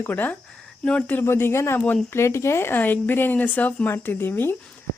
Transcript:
ಕೂಡ ನೋಡ್ತಿರ್ಬೋದು. ಈಗ ನಾವು ಒಂದು ಪ್ಲೇಟ್ಗೆ ಎಗ್ ಬಿರಿಯಾನಿನ ಸರ್ವ್ ಮಾಡ್ತಿದ್ದೀವಿ.